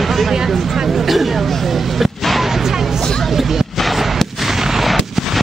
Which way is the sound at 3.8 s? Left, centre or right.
Centre.